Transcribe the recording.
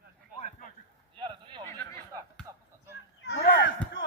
Яра, до нього, постав, постав, постав.